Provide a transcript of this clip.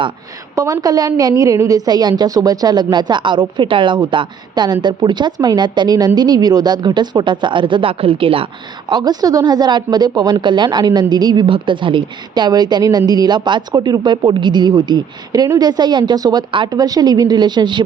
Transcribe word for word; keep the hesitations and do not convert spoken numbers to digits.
पवन कल्याण यांनी रेणू देसाई यांच्यासोबतच्या लग्नाचा आरोप फेटाळला होता. त्यानंतर पुढच्याच महिन्यात त्यांनी नंदिनी विरोधात घटस्फोटाचा अर्ज दाखल केला. ऑगस्ट दोन हजार आठमध्ये पवन कल्याण आणि नंदिनी विभक्त झाले. त्यावेळी त्यांनी नंदिनीला पाच कोटी रुपये पोटगी दिली होती. रेणू देसाई यांच्यासोबत आठ वर्षे live in relationship.